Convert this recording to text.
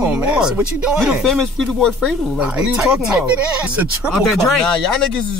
On, man. So what you doing? You the famous Pretty Boy Fatal. Like, what are you talking about? It's a triple cup. Nah, y'all niggas is